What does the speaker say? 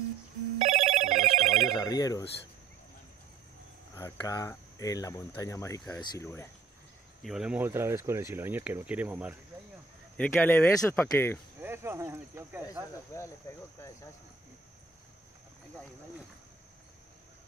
Con los caballos arrieros. Acá en la montaña mágica de Siloé. Y volvemos otra vez con el siloeño que no quiere mamar. Tiene que darle besos para que... Eso, me metió cabezazo. Le pegó cabezazo. Venga, siloeño.